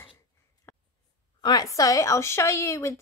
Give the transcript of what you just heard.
Alright, so I'll show you with